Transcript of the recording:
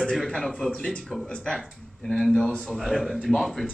To a kind of a political aspect, and also the democratic.